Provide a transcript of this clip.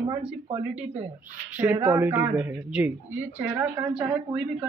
Demand सिर्फ quality पे है। सिर्फ क्वालिटी पे है जी। ये चेहरा कान चाहे कोई भी कर।